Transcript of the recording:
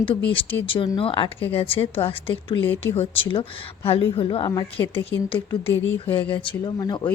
কিন্তু বৃষ্টির জন্য আটকে গেছে, তো আসতে একটু লেটই হচ্ছিল। ভালোই হলো, আমার খেতে কিন্তু একটু দেরি হয়ে গেছিলো, মানে ওই।